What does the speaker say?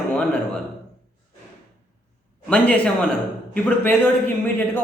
అన్నారు వాళ్ళు, మంచి చేసాము అన్నారు. ఇప్పుడు పేదోడికి ఇమ్మీడియట్గా.